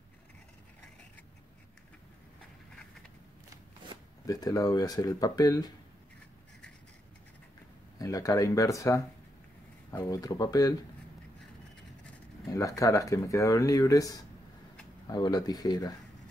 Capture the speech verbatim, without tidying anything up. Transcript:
De este lado voy a hacer el papel. En la cara inversa hago otro papel. En las caras que me quedaron libres hago la tijera.